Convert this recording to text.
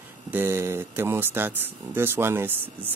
the thermostat. This one is